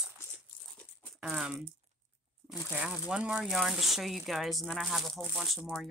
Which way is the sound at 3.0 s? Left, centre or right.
Right.